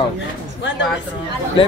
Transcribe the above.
Cuatro.